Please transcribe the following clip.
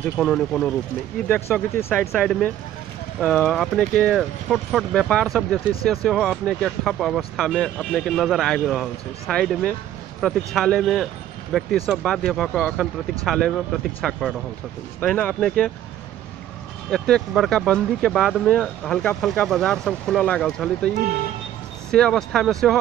छै कोनो ने कोनो रूपमे। ई देख सकै छी साइड साइडमे अपनेके छोट छोट व्यापार सब जे छै से सेहो अपनेके ठप अवस्थामे अपनेके नजर आबि रहल छै। साइडमे प्रतीक्षालयमे व्यक्ति सब बाध्य भऽ कऽ अखन प्रतीक्षालयमे प्रतीक्षा कऽ रहल छथिन। तहिना अपनेके एतेक बड़का बन्दीके बादमे हल्का फल्का बाजार सब खुलऽ लागल छलै, तऽ ई से अवस्थामे सेहो।